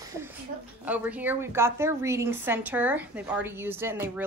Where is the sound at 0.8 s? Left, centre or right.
Centre.